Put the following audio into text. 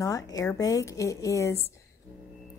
Not air bake, it is.